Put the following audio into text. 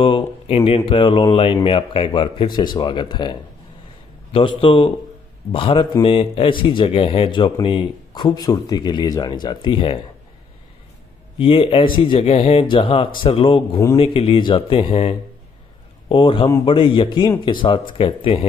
Indian travel online में आपका एक बार फिर से स्वागत है। दोस्तों, भारत में ऐसी जगह है जो अपनी खूबसूरती के लिए जानी जाती है। ये ऐसी जगह है जहां अक्सर लोग घूमने के लिए जाते हैं और हम बड़े यकीन के साथ कहते हैं।